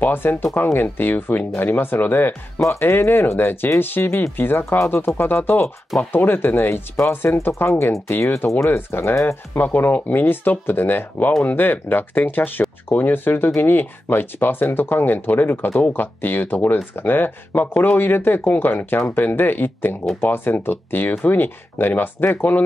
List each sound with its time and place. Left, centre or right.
0.0 s speech: left
2.8 s speech: left
8.6 s speech: left
9.1 s speech: left
9.9 s speech: left